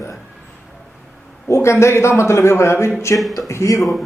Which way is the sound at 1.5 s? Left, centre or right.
Left.